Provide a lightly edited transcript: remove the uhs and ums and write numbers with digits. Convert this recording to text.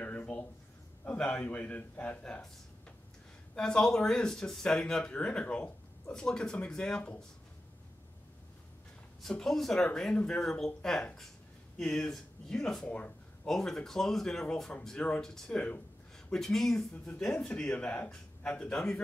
Variable evaluated at s. That's all there is to setting up your integral. Let's look at some examples. Suppose that our random variable x is uniform over the closed interval from 0 to 2, which means that the density of x at the dummy